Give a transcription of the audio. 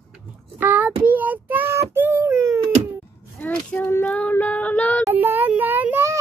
I'll be a daddy. No, no, no, no, no, no.